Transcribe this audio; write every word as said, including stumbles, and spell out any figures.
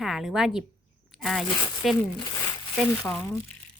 ค่ะ หรือว่าหยิบอ่าหยิบเส้นเส้นของ